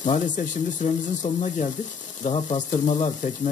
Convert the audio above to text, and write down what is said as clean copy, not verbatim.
Maalesef şimdi süremizin sonuna geldik. Daha pastırmalar, pekmez.